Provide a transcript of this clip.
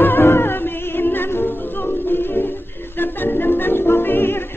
Én nem tudom miért, de bennem best a vér.